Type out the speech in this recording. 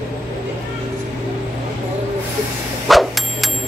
(no speech)